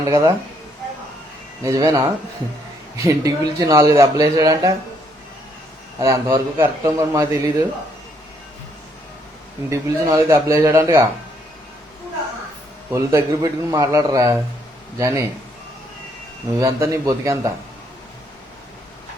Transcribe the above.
కదా, నిజమేనా? ఇంటికి పిలిచి 4 దెబ్బలు వేసాడంట. అది ఎంతవరకు కరెక్ట్ మరి మాకు తెలీదు. ఇంటికి పిలిచి 4 దెబ్బలు వేసాడంటగా. ఒళ్ళు దగ్గర పెట్టుకుని మాట్లాడరా జానీ, నువ్వెంత నీ బతికెంత.